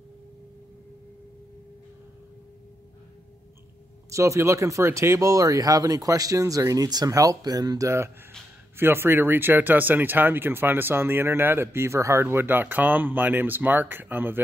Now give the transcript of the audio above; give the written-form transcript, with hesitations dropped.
So if you're looking for a table or you have any questions or you need some help, and feel free to reach out to us anytime. You can find us on the internet at beaverhardwood.com. My name is Mark. I'm available.